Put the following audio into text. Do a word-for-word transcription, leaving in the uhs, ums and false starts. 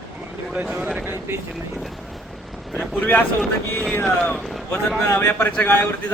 निवडायचं वगैरे काही टेन्शन नाही इथं. म्हणजे पूर्वी असं होतं की अं, वजन व्यापाऱ्याच्या गाळ्यावरती.